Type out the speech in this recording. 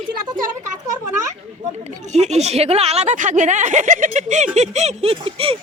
সেগুলো আলাদা থাকবে না।